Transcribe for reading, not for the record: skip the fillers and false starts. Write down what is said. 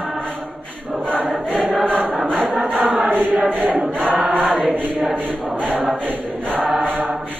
Louvada seja nossa Mãe Santa Maria, que nos dá a alegria de com ela festejar.